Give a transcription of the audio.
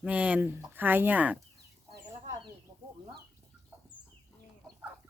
แมนขายยาก ไปกันราคาถูกบ่คุ้มเนาะ